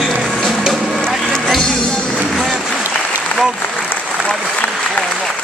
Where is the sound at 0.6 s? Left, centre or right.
Centre.